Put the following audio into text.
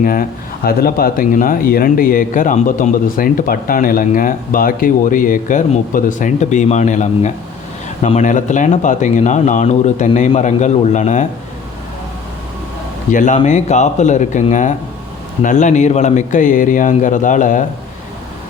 அதில் பார்த்தீங்கன்னா 2 acre 59 send பட்டா நிலங்க. பாக்கி 1 ஏக்கர் 30 சென்ட் பீமா நிலம்ங்க. நம்ம நிலத்துலன்னு பார்த்தீங்கன்னா 400 தென்னை மரங்கள் உள்ளன. எல்லாமே காப்பில் இருக்குங்க. நல்ல நீர்வளமிக்க ஏரியாங்கிறதால.